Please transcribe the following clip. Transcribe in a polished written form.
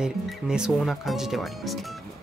寝そうな感じではありますけれども。